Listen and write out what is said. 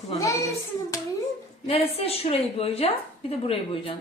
Kullanabilirsin. Neresini boyayayım? Neresi? Şurayı boyayacağım. Bir de burayı boyayacağım.